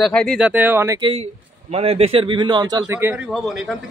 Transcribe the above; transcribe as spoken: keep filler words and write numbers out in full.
দেখাই দিই, যাতে অনেকেই মানে দেশের বিভিন্ন অঞ্চল থেকে ভবন এখান থেকে।